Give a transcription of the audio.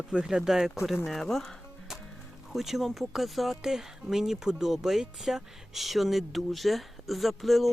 Виглядає коренева. Хочу вам показати. Мені подобається, що не дуже заплило.